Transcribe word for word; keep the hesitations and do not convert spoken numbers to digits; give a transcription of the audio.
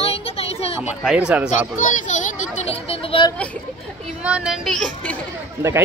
ஆமாம், தயிர் சாதம் சாப்பிடலாம். இம்மா நன்றி. இந்த கை.